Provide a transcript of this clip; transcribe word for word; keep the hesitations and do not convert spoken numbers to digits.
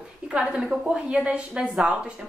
E claro também que eu corria das, das altas temporadas.